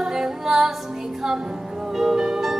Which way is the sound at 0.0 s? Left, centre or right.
Centre.